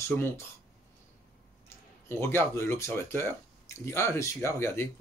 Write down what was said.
Se montre. On regarde l'observateur, on dit « Ah, je suis là, regardez.